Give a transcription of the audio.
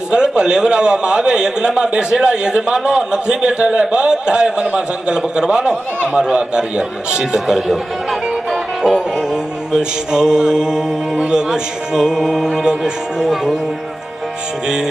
સંકલ્પ લેવડાવવામાં આવે. યજ્ઞમાં બેસેલા યજમાનો નથી બેઠેલા, બધાએ મનમાં સંકલ્પ કરવાનો, અમારું આ કાર્ય સિદ્ધ કરજો. ઓમ વિષ્ણુ વિષ્ણુ વિષ્ણુ શ્રી.